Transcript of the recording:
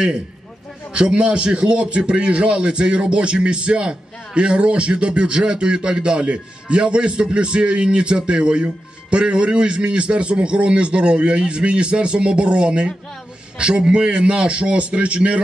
Щоб наші хлопці приїжджали, це і робочі місця, і гроші до бюджету, і так далі. Я виступлю з цією ініціативою, переговорю із Міністерством охорони здоров'я, і з Міністерством оборони, щоб ми наш Острич не